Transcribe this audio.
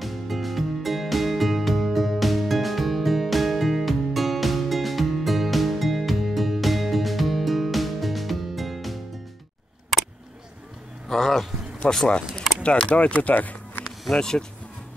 Ага, пошла. Так, давайте так. Значит,